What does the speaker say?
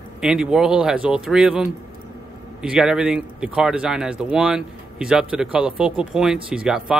Andy Warhol has all three of them. He's got everything. The car design has the one. He's up to the color focal points. He's got 5.